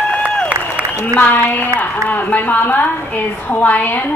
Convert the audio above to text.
My mama is Hawaiian.